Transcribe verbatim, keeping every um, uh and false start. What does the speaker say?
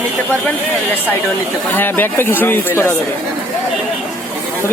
নিতে পারবেন, সাইডেও নিতে পারবেন। হ্যাঁ, ব্যাকপ্যাক হিসেবে ইউজ করা যাবে।